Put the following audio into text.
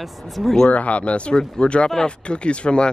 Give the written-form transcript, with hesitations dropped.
We're a hot mess. We're dropping off cookies from last